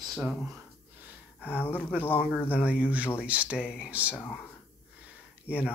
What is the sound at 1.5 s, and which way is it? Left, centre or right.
Speech, left.